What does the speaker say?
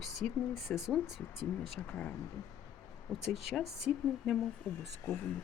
Сіднеї сезон цвітіння жакаранди. У цей час Сідней немов у бузковому.